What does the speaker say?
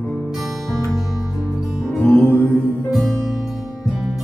Pois.